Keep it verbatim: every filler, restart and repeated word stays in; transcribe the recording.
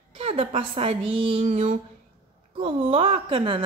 Cada passarinho, coloca na